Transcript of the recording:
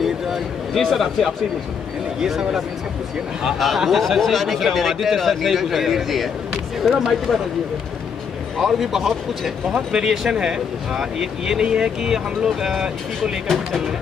जी sir, आपसे ही पूछिए। ये सवाल आप इनसे पूछिए ना। वो गाने के डायरेक्टर नीरज रणधीर जी है। थोड़ा माइक के पास आइए। और भी बहुत कुछ है, बहुत वेरिएशन है। ये नहीं है कि हम लोग इसी को लेकर के चल रहे हैं।